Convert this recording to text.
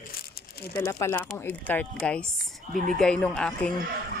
May dala pala akong egg tart, guys. Binigay nung aking